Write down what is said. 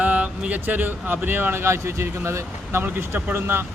മികച്ചൊരു അഭിനയമാണ് കാഴ്ചവെച്ചിരിക്കുന്നത്. നമ്മൾക്ക് ഇഷ്ടപ്പെടുന്ന.